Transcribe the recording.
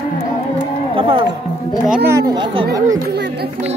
झर्न आँट्यो, झर्छ।